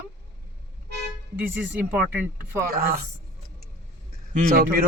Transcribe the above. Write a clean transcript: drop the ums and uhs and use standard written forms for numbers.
This is important for us. So మీరు.